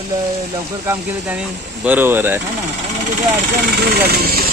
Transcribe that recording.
लवकर काम केलं त्याने. बरोबर आहे. हा ना, आणि म्हणजे ते अडचण दूर झाली.